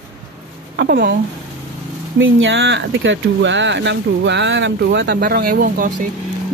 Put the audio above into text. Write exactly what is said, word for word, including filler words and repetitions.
Apa mau? Minyak tiga puluh dua, enam puluh dua, enam puluh dua tambah rong ewu ongkose.